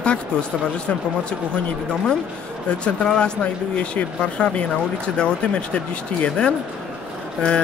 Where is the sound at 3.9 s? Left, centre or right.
Left.